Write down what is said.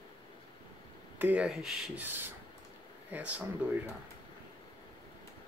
TRX. Essa andou já.